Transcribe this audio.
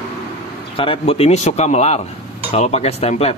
Karet boot ini suka melar kalau pakai stemplet.